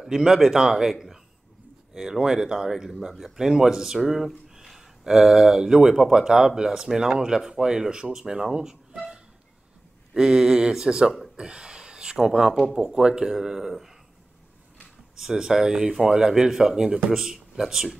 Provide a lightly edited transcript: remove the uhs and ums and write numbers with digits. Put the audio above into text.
L'immeuble est en règle. Il est loin d'être en règle, l'immeuble. Il y a plein de moisissures. L'eau n'est pas potable. Elle se mélange, le froid et le chaud se mélangent. Et c'est ça. Je comprends pas pourquoi que la ville ne fait rien de plus là-dessus.